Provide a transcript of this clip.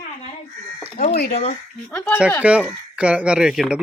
ചക്ക കറി വെക്കുന്നുണ്ട്.